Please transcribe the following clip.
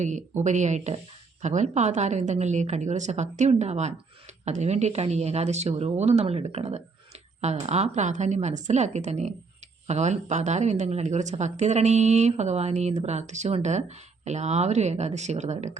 ഉപരിയായിട്ട് ഭഗവത് പാദാരവിന്ദങ്ങളിലേക്ക് അടിയുറച്ച ഭക്തി ഉണ്ടാവാൻ അതിനു വേണ്ടിയിട്ടാണ് ഈ ഏകാദശി ഓരോന്നും നമ്മൾ എടുക്കുന്നത്. ആ പ്രാധാന്യം മനസ്സിലാക്കി തന്നെ ഭഗവാൻ പാദാരവിന്ദങ്ങൾ അടിയുറച്ച ഭക്തി തരണേ ഭഗവാനെ എന്ന് പ്രാർത്ഥിച്ചുകൊണ്ട് എല്ലാവരും ഏകാദശി വ്രതം എടുക്കുക.